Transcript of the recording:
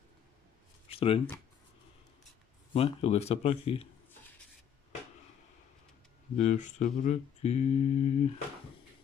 Estranho. Bem, ele deve estar por aqui. Deve estar por aqui.